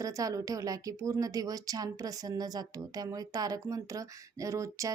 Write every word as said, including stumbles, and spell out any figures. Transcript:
चालू ठेवला की पूर्ण दिवस छान प्रसन्न जातो. त्यामुळे तारक मंत्र रोजच्या.